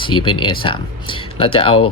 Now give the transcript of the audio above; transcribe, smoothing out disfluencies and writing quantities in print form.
เป็น A3 เราจะเอา